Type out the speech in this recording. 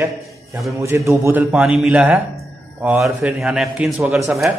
यहाँ पे मुझे 2 बोतल पानी मिला है और फिर यहाँ नैपकिन्स वगैरह सब है।